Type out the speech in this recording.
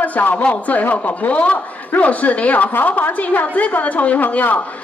小梦最后广播，若是你有豪华进票资格的球迷朋友。